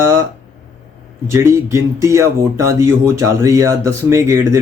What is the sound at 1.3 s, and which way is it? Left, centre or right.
Speech, centre.